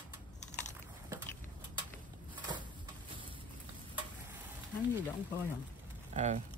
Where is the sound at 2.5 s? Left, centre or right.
Centre.